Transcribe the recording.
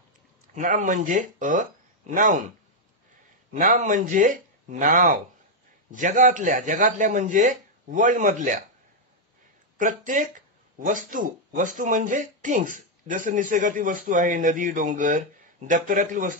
नाम म्हणजे a noun. नाम म्हणजे नाव. जगातल्या, जगातल्या म्हणजे वर्ल्ड मधल्या. प्रत्येक वस्तू, वस्तू म्हणजे थिंग्स, जसं निसर्गातील वस्तू आहे, नदी, डोंगर, दप्तरातील वस्तू.